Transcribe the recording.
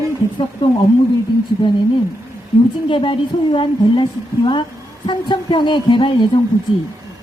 백석동 업무빌딩 주변에는 요진개발이 소유한 벨라시티와 3,000평의 개발 예정 부지,